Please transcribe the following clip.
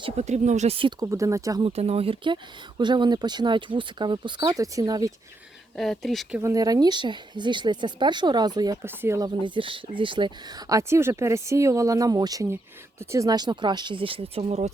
Чи потрібно вже сітку буде натягнути на огірки. Вже вони починають вусика випускати. Ці навіть трішки вони раніше зійшли. Це з першого разу я посіяла, вони зійшли, а ці вже пересіювала намочені. То ці значно краще зійшли в цьому році.